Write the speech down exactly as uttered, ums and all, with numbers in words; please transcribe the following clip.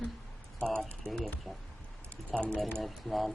Savaşçıya geçeceğim. İtemlerin hepsini aldım.